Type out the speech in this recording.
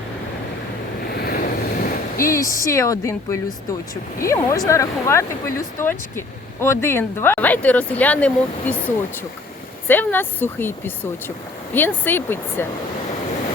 І ще один пелюсточок. І можна рахувати пелюсточки. Один, два. Давайте розглянемо пісочок. Це в нас сухий пісочок. Він сипеться.